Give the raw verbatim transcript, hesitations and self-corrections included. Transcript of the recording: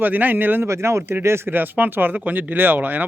பார்த்தீங்கன்னா இன்னிலேருந்து பார்த்தீங்கன்னா ஒரு த்ரீ டேஸ்க்கு ரெஸ்பான்ஸ் வரது கொஞ்சம் டிலே ஆகலாம். ஏன்னா.